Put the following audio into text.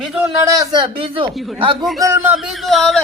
બીજું નડે છે, બીજું આ ગૂગલ માં બીજું આવે.